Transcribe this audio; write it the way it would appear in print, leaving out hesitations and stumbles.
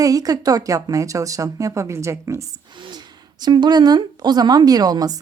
Z'yi 44 yapmaya çalışalım. Yapabilecek miyiz? Şimdi buranın o zaman 1 olması